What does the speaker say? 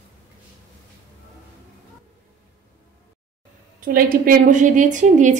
চুলায় একটি প্যান বসিয়ে দিয়েছি।